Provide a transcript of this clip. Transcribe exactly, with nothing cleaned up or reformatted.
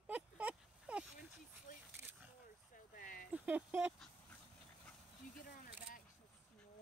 When she sleeps, she snores so bad. If you get her on her back, she'll snore.